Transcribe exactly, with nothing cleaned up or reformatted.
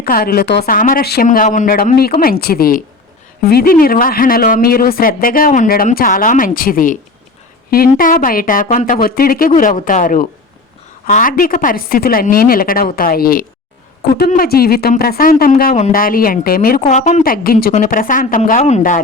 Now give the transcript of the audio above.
అధికారులతో సామరస్యంగా ఉండడం మీకు మంచిది. విధి నిర్వహణలో మీరు శ్రద్ధగా ఉండడం చాలా మంచిది. ఇంటా బయట కొంత ఒత్తిడికి గురవుతారు. ఆర్థిక పరిస్థితులన్నీ నిలకడవుతాయి. కుటుంబ జీవితం ప్రశాంతంగా ఉండాలి అంటే మీరు కోపం తగ్గించుకుని ప్రశాంతంగా ఉండాలి.